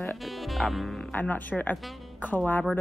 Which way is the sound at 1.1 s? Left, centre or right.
Left.